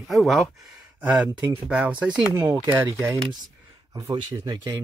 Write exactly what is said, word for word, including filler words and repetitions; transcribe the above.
Oh well, um, Tinkerbell. So it seems more girly games. Unfortunately, there's no games.